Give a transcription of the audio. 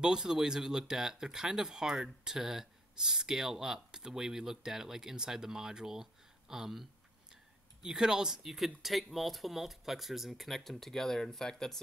Both of the ways that we looked at, they're kind of hard to scale up the way we looked at it, like inside the module. You could take multiple multiplexers and connect them together. In fact, that's